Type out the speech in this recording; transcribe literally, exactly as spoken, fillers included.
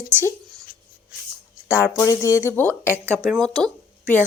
নিচ্ছি। তারপরে দিয়ে দেব এক কাপের মতো পেঁয়াজ।